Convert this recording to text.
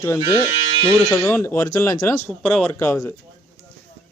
வந்து 100% ஒரிஜினல் இருந்துச்சுன்னா சூப்பராக ஒர்க் ஆகுது.